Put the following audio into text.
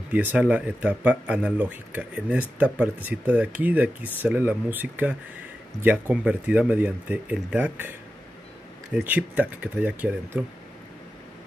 Empieza la etapa analógica. En esta partecita de aquí sale la música ya convertida mediante el DAC, el chip DAC que trae aquí adentro.